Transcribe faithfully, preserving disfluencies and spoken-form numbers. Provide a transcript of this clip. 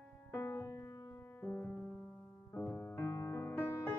(no speech)